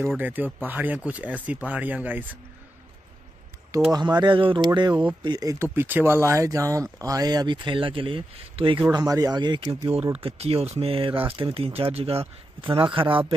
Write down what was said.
Road रहती है और पहाड़ियाँ कुछ ऐसी पहाड़ियाँ गाइस। तो हमारे जो रोड है वो एक तो पीछे वाला है जहाँ हम आए अभी थरेला के लिए, तो एक रोड हमारी आगे है क्योंकि वो रोड कच्ची है और उसमें रास्ते में 3-4 जगह इतना ख़राब है।